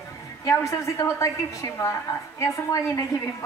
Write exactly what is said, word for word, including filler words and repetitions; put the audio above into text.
Já už jsem si toho taky všimla a já se mu ani nedivím.